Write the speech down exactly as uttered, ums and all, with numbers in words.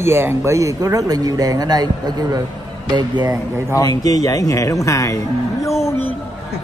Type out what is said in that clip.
Vàng bởi vì có rất là nhiều đèn ở đây, ta kêu là đèn vàng vậy thôi. Hèn chi giải nghệ đóng hài. Ừ. Vô gì.